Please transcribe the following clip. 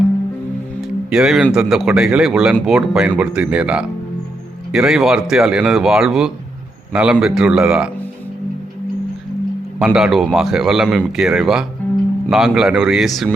இறைவன் தந்த கொடைகளை உள்ளன்போடு பயன்படுத்துகின்றேனா? இறை வார்த்தையால் எனது வாழ்வு நலம் பெற்றுள்ளதா? மன்றாடுவோமாக. வல்லமை மிக்க இறைவா, நாங்கள் அனைவரும் இயேசு.